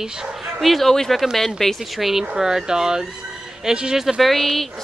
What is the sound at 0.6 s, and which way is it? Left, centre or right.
Speech, centre.